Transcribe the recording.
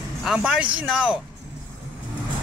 A marginal.